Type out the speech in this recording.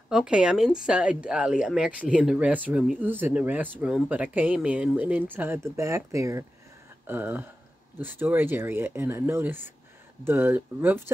Okay, I'm inside Dolly. I'm actually in the restroom, using the restroom, but I came in, went inside the back there, the storage area, and I noticed the roof.